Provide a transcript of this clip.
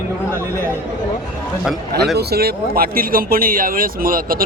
निवडून आलेले आहेत. आणि तो सगळे पाटील कंपनी यावेळेस.